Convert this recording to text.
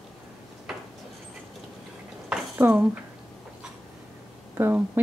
Boom. Boom. We